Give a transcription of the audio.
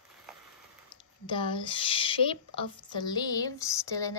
The shape of the leaves still in